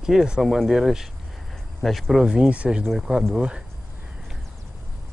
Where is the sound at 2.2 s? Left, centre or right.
Centre.